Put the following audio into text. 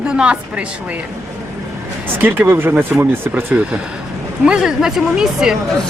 До нас прийшли. Скільки ви вже на цьому місці працюєте? Ми на цьому місці.